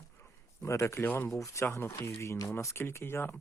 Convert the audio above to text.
Еракліон був втягнутий в війну, наскільки я